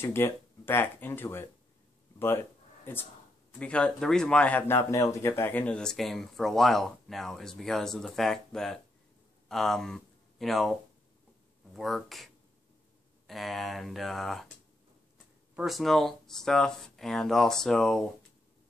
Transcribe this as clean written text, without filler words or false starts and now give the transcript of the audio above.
To get back into it. But it's because the reason why I have not been able to get back into this game for a while now is because of the fact that, you know, work and personal stuff, and also